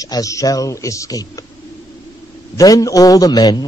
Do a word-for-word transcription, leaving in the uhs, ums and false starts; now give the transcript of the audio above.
As shall escape. Then all the men.